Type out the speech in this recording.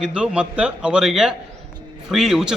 ಇದ್ದು ಮತ್ತು ಅವರಿಗೆ ಫ್ರೀ ಉಚಿತ.